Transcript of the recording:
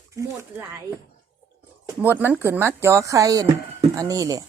หมดหลาย หมดมันขึ้นมาจอไข่อันนี้แหละ